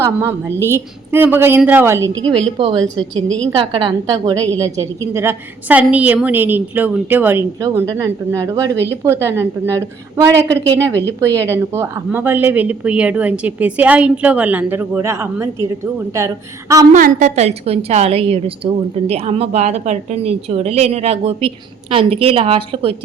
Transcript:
అమ్మ మళ్ళీ ఇంద్ర వాళ్ళ ఇంటికి వెళ్ళిపోవాల్సి వచ్చింది. ఇంకా అక్కడ అంతా కూడా ఇలా జరిగిందిరా. సన్నీ ఏమో నేను ఇంట్లో ఉంటే వాడు ఇంట్లో ఉండనంటున్నాడు, వాడు వెళ్ళిపోతానంటున్నాడు, వాడు ఎక్కడికైనా వెళ్ళిపోయాడు అనుకో అమ్మ వల్లే వెళ్ళిపోయాడు అని చెప్పేసి ఆ ఇంట్లో వాళ్ళందరూ కూడా అమ్మని తిడుతూ ఉంటారు. ఆ అమ్మ అంతా తలుచుకొని చాలా ఏడుస్తూ ఉంటుంది. అమ్మ బాధపడటం నేను చూడలేను రా గోపి, అందుకే ఇలా హాస్టల్కి వచ్చి.